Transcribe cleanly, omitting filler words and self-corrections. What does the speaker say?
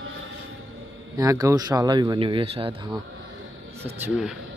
यहाँ गौशाला भी बनी हुई है शायद, हाँ सच में।